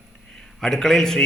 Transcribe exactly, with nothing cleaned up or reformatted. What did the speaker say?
അടുക്കളയിൽ ശ്രീ.